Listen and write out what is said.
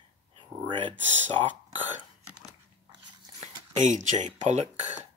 Red Sox. AJ Pollock.